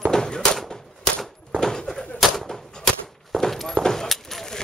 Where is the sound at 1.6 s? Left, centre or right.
Left.